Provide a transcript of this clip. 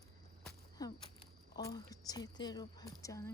참, 제대로 밟지 않은.